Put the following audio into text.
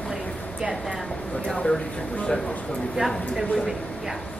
Get them, you But the know, 32% would still be 32%. Yep, it would be, yes.